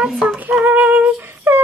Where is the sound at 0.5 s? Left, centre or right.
Right.